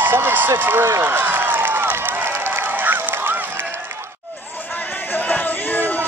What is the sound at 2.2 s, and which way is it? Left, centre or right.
Run, right.